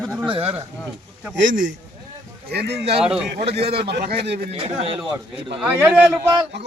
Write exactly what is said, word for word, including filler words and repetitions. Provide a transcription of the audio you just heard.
ఏంది ఏంది ఫోటో తీయదు మా పక్కన చెప్పింది. ఏడు వేల రూపాయలు.